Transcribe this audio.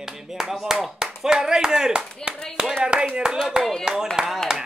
Bien, bien, bien, vamos. ¡Fuera Reiner! Bien, Reiner. ¡Fuera Reiner, loco! No, nada, nada.